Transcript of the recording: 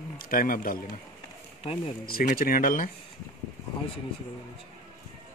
Time आप डाल देना। टाइम है। सिग्नेचर यहाँ डालना है। हाँ, सिग्नेचर।